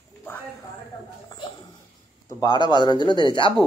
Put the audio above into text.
তো 12টা বাজানোর জন্য দিয়েছে। আবু।